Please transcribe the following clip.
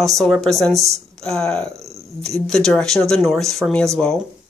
Also represents the direction of the north for me as well.